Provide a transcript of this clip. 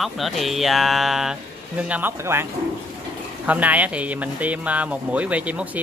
Móc nữa thì ngưng ăn móc rồi các bạn. Hôm nay thì mình tiêm một mũi Vetrimoxin.